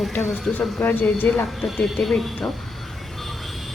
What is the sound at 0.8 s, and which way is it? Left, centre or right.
Speech, left.